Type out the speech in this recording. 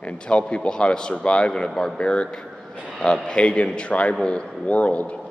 and tell people how to survive in a barbaric, pagan, tribal world.